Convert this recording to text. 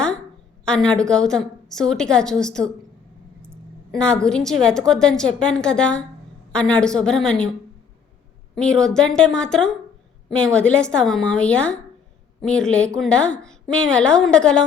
అన్నాడు గౌతమ్ సూటిగా చూస్తూ. నా గురించి వెతకొద్దని చెప్పాను కదా అన్నాడు సుబ్రహ్మణ్యం. మీరొద్దంటే మాత్రం మేం వదిలేస్తామా మావయ్య? మీరు లేకుండా మేమెలా ఉండగలం?